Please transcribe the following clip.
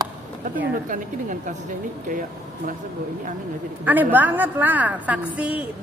Tapi menurut Kak Niki dengan kasusnya ini kayak merasa bahwa ini aneh nggak sih? Aneh banget lah, saksi.